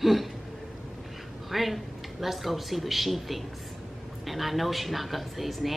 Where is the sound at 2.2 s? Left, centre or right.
Centre.